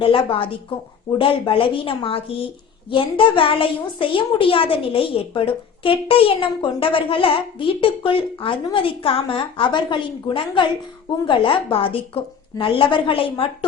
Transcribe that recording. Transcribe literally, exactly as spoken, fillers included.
உடலை பாதிக்கும். உடல் பலவீனமாகி எந்த வேலையும் செய்ய முடியாத நிலை ஏற்படும். கெட்ட எண்ணம் கொண்டவர்களை வீட்டுக்குள் அனுமதிக்காம அவர்களின் குணங்கள் உங்களை பாதிக்கும். நல்லவர்களை மட்டும்.